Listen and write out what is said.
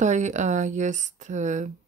Tutaj jest